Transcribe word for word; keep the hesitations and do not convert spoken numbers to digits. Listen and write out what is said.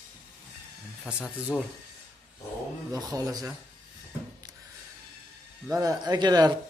Fasadi zo'r. Xudo xohlasa. Mana akalar.